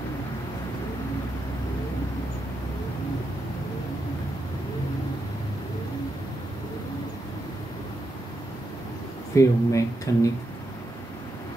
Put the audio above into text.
ฟิลเมคานิค